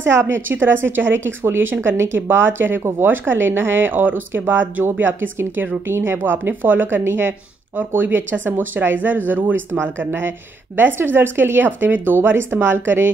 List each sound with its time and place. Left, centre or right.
0.0 s a woman's voice: right